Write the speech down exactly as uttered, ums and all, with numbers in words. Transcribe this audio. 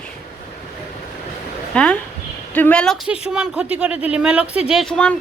হ্যাঁ, তুই মেলক্সির সমান ক্ষতি করে দিলি। মেলক্সি যে সমান।